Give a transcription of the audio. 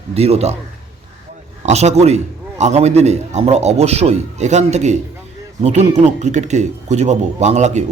দৃঢ়তা। আশা করি আগামী দিনে আমরা অবশ্যই এখান থেকে নতুন কোনো ক্রিকেটকে খুঁজে পাবো বাংলাকে।